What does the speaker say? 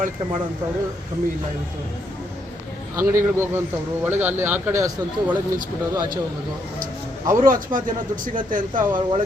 ಬಳಕೆ ಮಾಡೋವಂಥವ್ರು ಕಮ್ಮಿ ಇಲ್ಲ ಇವತ್ತು. ಅಂಗಡಿಗಳಿಗೆ ಹೋಗುವಂಥವ್ರು ಒಳಗೆ ಅಲ್ಲಿ ಆ ಕಡೆ ಅಷ್ಟಂತೂ ಒಳಗೆ ನಿಲ್ಲಿಸ್ಬಿಡೋದು, ಆಚೆ ಹೋಗೋದು. ಅವರು ಅಕಸ್ಮಾತ್ ಏನೋ ದುಡ್ಡು ಸಿಗತ್ತೆ ಅಂತ ಒಳಗೆ.